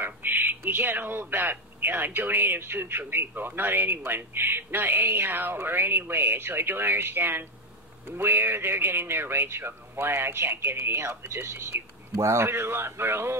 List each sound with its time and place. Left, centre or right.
0.0 s speech: right